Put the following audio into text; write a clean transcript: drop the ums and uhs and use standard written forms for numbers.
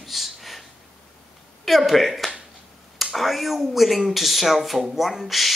Dear Pig, are you willing to sell for 1